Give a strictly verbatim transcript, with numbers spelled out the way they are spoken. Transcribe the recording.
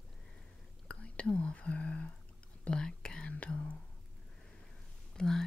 I'm going to offer a black candle, black.